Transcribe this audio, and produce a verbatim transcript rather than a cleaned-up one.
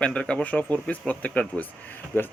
প্যান্টের কাপড় সহ ফোর পিস প্রত্যেকটা ড্রেস।